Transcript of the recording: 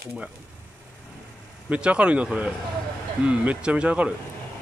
ほんまや。めっちゃ明るいな、それ。うん、めっちゃめちゃ明るい。